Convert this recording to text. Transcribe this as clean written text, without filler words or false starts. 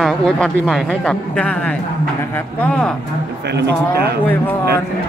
อวยพรปีใหม่ให้กับ ได้นะครับ ก็ ขออวยพร